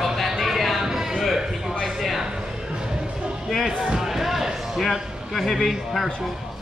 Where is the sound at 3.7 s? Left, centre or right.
Centre.